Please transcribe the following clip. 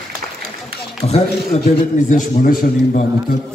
רחל מתנדבת מזה 8 שנים בעמותת.